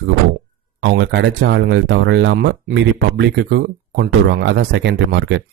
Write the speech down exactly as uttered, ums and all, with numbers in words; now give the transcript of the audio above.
போகும். அவங்க கிடைச்ச ஆளுங்கள் தவிர இல்லாமல் மீதி பப்ளிக்குக்கு கொண்டு வருவாங்க. அதான் செகண்டரி மார்க்கெட்.